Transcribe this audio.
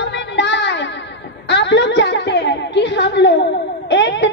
में ना आए। आप लोग जानते हैं कि हम लोग एक।